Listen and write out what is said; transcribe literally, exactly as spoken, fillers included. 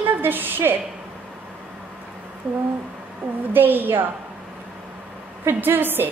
Of the sheep, they uh, produce it.